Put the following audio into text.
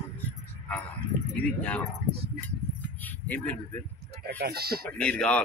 ఇది జ్ఞానం. ఏం పేరు మీ పేరు? మీరు కావాలి.